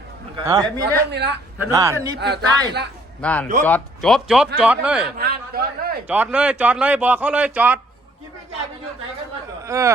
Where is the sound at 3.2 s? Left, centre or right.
Centre.